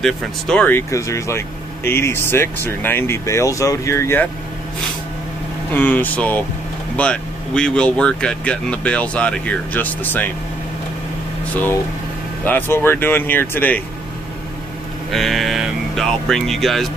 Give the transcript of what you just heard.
Different story because there's like 86 or 90 bales out here yet. But we will work at getting the bales out of here just the same. So that's what we're doing here today. And I'll bring you guys